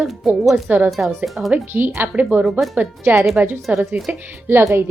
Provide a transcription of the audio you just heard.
બહુ જ સરસ આવશે. હવે ઘી આપણે બરોબર ચારે બાજુ સરસ રીતે લગાવી.